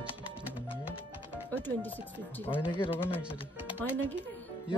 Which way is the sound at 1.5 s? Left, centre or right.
Centre.